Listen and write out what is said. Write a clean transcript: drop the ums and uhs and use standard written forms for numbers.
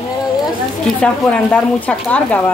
Quizás por andar mucha carga, ¿va?